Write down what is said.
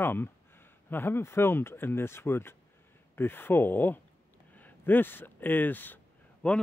Come, and I haven't filmed in this wood before. This is one